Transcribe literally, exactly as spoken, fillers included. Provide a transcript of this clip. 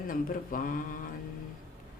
Number one.